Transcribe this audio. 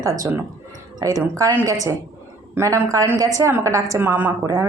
তার জন্য। আর এই দেখুন কারেন্ট গেছে, ম্যাডাম কারেন্ট গেছে, আমাকে ডাকছে মা মা করে। আমি।